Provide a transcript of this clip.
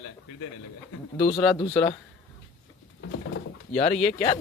फिर देने लगा। दूसरा, दूसरा। यार, ये क्या?